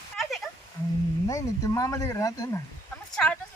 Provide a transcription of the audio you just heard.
राहते का? नाही नाही, ते मामाच्या घरी राहते ना. मग शाळेतच.